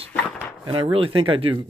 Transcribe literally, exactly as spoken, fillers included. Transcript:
And I really think I do.